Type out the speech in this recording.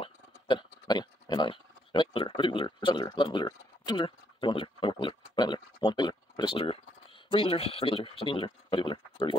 10, 19, and 9. 8 loser, 2 loser, 7 loser, 11 loser, 2 loser, 1 loser, 1 loser, 1 loser, 1 loser, 6 loser, 3 loser, 3 loser, 17 loser, 22 loser, 34.